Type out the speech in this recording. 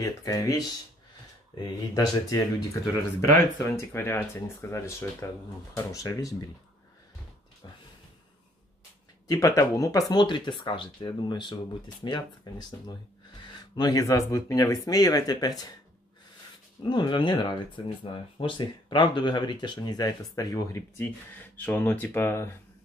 Редкая вещь. И даже те люди, которые разбираются в антиквариате, они сказали, что это, ну, хорошая вещь, бери. Типа того. Ну, посмотрите, скажете. Я думаю, что вы будете смеяться, конечно, многие. Многие из вас будут меня высмеивать опять. Ну, мне нравится, не знаю. Может, и правду вы говорите, что нельзя это старье гребти, что оно типа.